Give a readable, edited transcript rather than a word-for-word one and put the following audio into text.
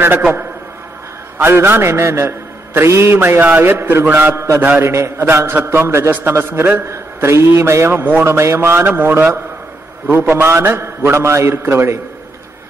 நடக்கும். அதுதான் என்ன திரைமயாய திரிகுணாத்மதாரிணே. அதான் சத்துவம் ரஜஸ்தமஸ்ங்கிற திரைமயம், மூணுமயமான மூணு ரூபமான குணமாயிருக்கிறவளே.